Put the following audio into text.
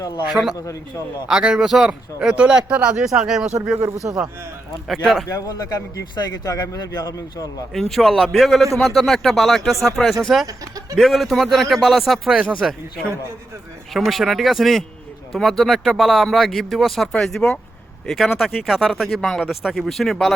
আগামী বছর। তাহলে একটা রাজি হয়েছে, আগামী বছর বিয়ে করবো চাচা। একটা বিয়া বললে আমি গিফট চাই কিছু, আগামী বছর বিয়া করবো ইনশাআল্লাহ। ইনশাআল্লাহ। বিয়ে করলে তোমার জন্য একটা ভালো একটা সারপ্রাইজ আছে। বিয়ে করলে তোমার জন্য একটা ভালো সারপ্রাইজ আছে, সমস্যা না, ঠিক আছে নি? তোমার জন্য একটা ভালো আমরা গিফট দিব, সারপ্রাইজ দিব। এখানে থাকি, কাতার থাকি, বাংলাদেশ থাকি, বুঝছো নি? ভালো।